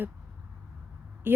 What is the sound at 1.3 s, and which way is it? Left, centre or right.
Speech, right.